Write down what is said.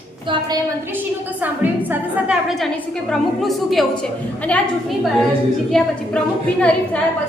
તો આપણે મંત્રીશ્રીનું તો સાંભળ્યું, સાથે સાથે આપણે જાણીશું કે પ્રમુખનું શું કહેવું છે અને આ ચૂંટણી જીત્યા પછી, પ્રમુખ બિનહરીફ થયા પછી.